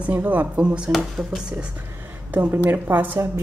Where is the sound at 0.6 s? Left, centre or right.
Right.